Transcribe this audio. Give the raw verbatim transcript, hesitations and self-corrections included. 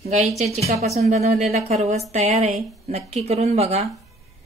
गाईच्या चिकापासून बनवलेला खरवस तयार आहे. नक्की करून बघा.